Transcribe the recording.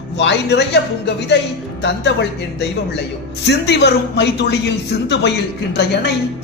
வாய் நிறைய பூங்கவிதை தந்தவள் என் தெய்வமில்லையோ. சிந்தி வரும் மைத்துளியில் சிந்து பயில் கின்ற எனை.